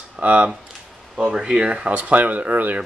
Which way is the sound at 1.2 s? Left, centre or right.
Centre.